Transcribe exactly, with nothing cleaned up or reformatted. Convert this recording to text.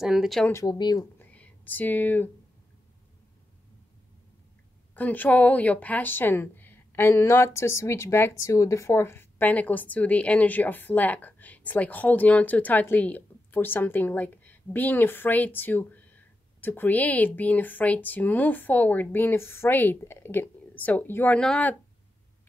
And the challenge will be to control your passion and not to switch back to the Four of Pentacles, to the energy of lack. It's like holding on too tightly for something, like being afraid to to create, being afraid to move forward, being afraid. Again, so you are not